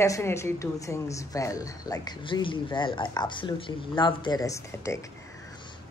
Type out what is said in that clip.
Definitely do things well, like really well. I absolutely love their aesthetic.